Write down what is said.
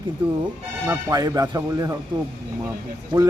কিন্তু ওনার পায়ে ব্যথা বলে হয়তো।